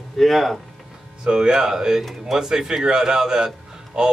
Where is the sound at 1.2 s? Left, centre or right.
Centre.